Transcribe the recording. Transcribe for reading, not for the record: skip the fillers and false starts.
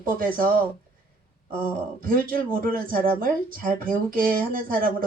법에서 배울 줄 모르는 사람을 잘 배우게 하는 사람으로.